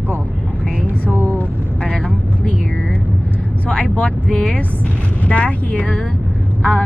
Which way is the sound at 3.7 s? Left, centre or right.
Left.